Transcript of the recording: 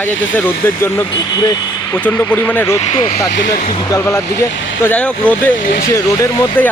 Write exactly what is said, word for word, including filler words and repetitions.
যাইতেছে রোদের জন্য, উপরে প্রচণ্ড পরিমাণে রোদ তো, তার জন্য আর কি বিকালবেলার দিকে। তো যাই হোক, রোদে সে রোডের মধ্যেই।